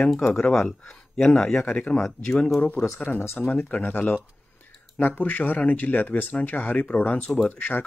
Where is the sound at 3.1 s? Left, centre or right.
Left.